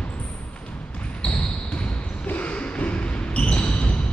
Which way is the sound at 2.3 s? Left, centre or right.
Left.